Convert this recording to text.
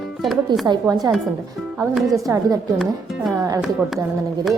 ചിലപ്പോൾ പീസായി പോകാൻ ചാൻസ് ഉണ്ട്. അപ്പോൾ നമ്മൾ ജസ്റ്റ് അടി തട്ടി ഒന്ന് ഇളക്കി കൊടുക്കുകയാണെന്നുണ്ടെങ്കിൽ.